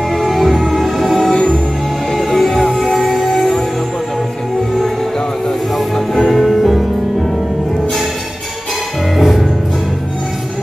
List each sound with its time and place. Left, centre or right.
0.3 s music: centre
1.3 s music: left
2.1 s music: centre
6.3 s music: centre
9.1 s music: centre